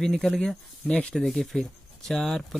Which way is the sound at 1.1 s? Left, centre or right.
Centre.